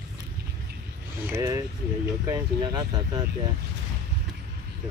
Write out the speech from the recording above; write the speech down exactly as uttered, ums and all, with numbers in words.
Thế giờ cái chúng ta cá sạch ra thì.